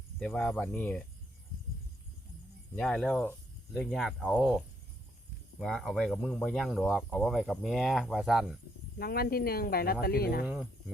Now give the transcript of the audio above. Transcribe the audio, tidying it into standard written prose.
แต่ว่าบัดนี้ ย้ายแล้วเรื่องญาติเอา ว่าเอาไว้กับมึงบ่ยั่งดอก เอาไว้กับแม่ว่าสั้น รางวัลที่หนึ่งใบลอตเตอรี่นะ รางวัลที่หนึ่ง